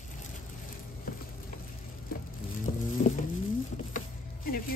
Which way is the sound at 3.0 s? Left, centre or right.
Left.